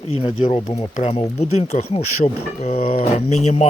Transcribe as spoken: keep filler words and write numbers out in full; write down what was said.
Іноді робимо прямо в будинках, ну, щоб е, мінімально.